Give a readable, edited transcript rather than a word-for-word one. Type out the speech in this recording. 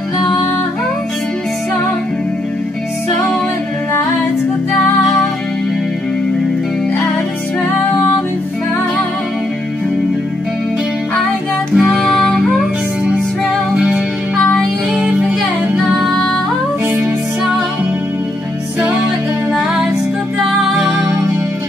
Lost in song, so when the lights go down, that is where I'll be found. I get lost in thrills, I even get lost in song. So when the lights go down.